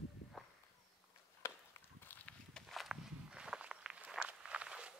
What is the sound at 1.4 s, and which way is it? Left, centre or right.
Chop, left.